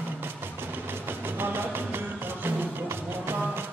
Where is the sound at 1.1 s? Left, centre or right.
Right.